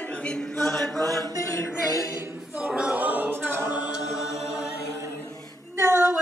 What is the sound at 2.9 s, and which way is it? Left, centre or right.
A capella, right.